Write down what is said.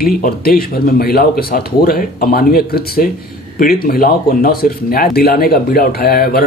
और देश भर में महिलाओं के साथ हो रहे अमानवीय कृत्य से पीड़ित महिलाओं को न सिर्फ न्याय दिलाने का बीड़ा उठाया है, वरन।